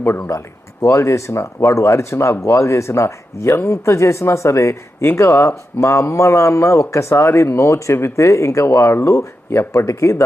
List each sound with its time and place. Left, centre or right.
0.0 s speech: left